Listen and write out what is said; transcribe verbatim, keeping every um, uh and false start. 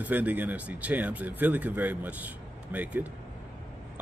Defending N F C champs, and Philly could very much make it.